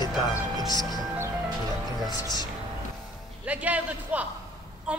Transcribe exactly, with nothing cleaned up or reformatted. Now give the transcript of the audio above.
Art exquis de la conversation. La guerre de Troie. En